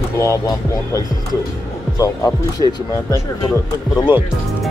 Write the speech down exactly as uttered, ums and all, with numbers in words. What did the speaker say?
People on while I'm going places too. So I appreciate you, man. Thank you for the thank you for the look.